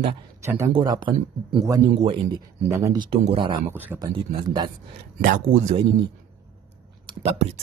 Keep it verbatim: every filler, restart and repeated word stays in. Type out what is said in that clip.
Chandangorapwa nguva nenguva, ende ndanga ndichitongorarama kusvika pandiri nhasi. Ndakuudziwa inini.